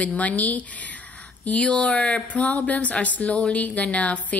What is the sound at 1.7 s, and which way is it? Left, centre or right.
A woman's voice, left.